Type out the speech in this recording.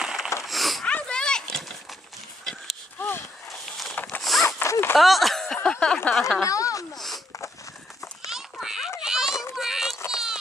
I'll do it. Oh. Numb.